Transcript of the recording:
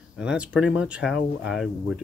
And that's pretty much how I would